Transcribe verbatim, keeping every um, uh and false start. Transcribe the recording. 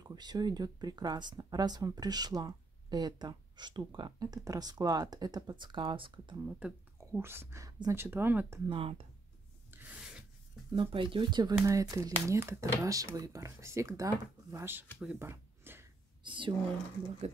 Все идет прекрасно. Раз вам пришла эта штука, этот расклад, эта подсказка, там, этот курс, значит, вам это надо. Но пойдете вы на это или нет, это ваш выбор. Всегда ваш выбор. Все, благодарю.